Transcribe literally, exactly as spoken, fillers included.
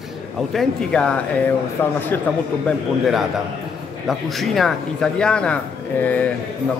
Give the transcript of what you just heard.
Autentica è stata una scelta molto ben ponderata. La cucina italiana è una